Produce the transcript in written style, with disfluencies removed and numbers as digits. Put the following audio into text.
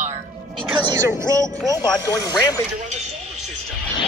Because he's a rogue robot going rampage around the solar system.